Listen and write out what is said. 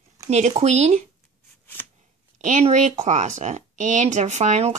Nidoqueen, and Rayquaza, and their final